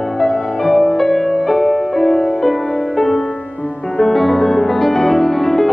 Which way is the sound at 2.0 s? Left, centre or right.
Centre.